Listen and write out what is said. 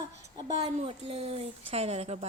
ระบายหมดเลย ใช่เลยระบาย